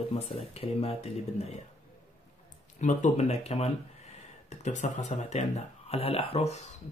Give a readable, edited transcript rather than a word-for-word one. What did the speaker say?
مثلا الكلمات اللي بدنا إياها. مطلوب منك كمان تكتب صفحة صفحتين على هالأحرف.